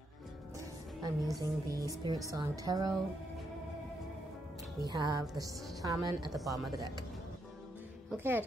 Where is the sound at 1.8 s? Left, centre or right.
Centre.